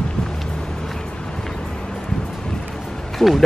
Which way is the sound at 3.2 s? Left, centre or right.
Centre.